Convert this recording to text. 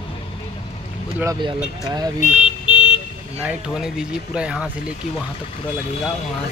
बहुत बड़ा बाजार लगता है। अभी नाइट होने दीजिए, पूरा यहाँ से लेके वहाँ तक पूरा लगेगा, वहाँ।